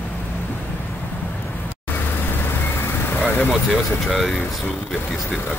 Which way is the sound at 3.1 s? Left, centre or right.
Left.